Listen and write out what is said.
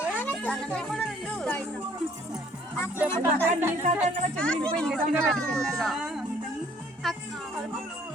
నీళ్ళు తాగుతాను, చెమ్ము నిండిపోయింది.